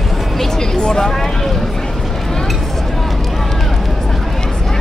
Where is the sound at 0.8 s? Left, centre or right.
Centre.